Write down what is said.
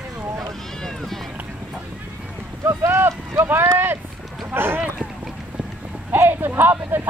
Go South! Go Pirates! Go Pirates! Hey, it's a cup! It's a cup!